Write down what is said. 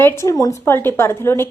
Medchal municipality పరిధిలోని